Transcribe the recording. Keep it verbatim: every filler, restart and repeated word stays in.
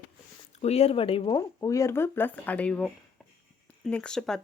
உயர்வடைவோம், உயர்வு ப்ளஸ் அடைவோம். நெக்ஸ்ட்.